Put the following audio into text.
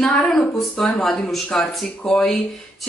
Naravno, postoje mladi muškarci koji će